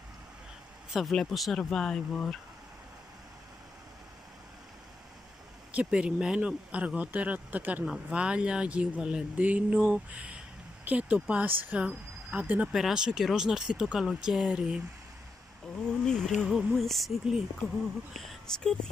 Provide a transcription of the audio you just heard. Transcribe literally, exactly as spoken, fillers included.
Θα βλέπω Survivor. Και περιμένω αργότερα τα καρναβάλια Αγίου Βαλεντίνου και το Πάσχα. Άντε να περάσει ο καιρός να έρθει το καλοκαίρι. Όνειρό μου εσύ γλυκό της καρδιάς.